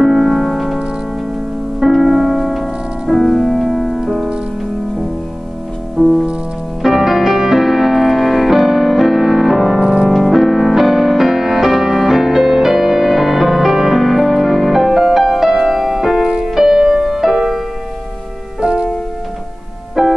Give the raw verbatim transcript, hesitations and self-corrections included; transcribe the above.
(no speech)